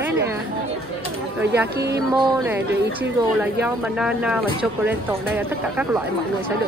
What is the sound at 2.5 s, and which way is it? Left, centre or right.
Speech, centre.